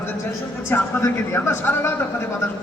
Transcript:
Tension করছি আপনাদেরকে নিয়ে, আমরা সারা রাত আপনাদের কথা।